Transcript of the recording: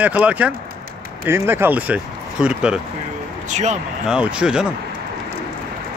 Yakalarken elimde kaldı şey, kuyrukları. Kuyruğu uçuyor ama. Ha, uçuyor canım.